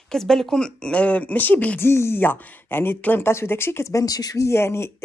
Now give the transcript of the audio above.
كتبان لكم ماشي بلديه، يعني الطليمطات وداكشي كتبان شي شوية يعني.